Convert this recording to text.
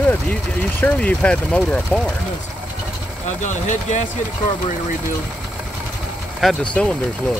Good. You surely you've had the motor apart. Yes. I've done a head gasket and a carburetor rebuild. How'd the cylinders look?